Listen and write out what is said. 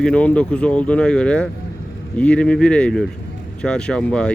Bugün 19 olduğuna göre 21 Eylül Çarşamba.